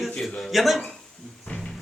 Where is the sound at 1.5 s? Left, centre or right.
Left.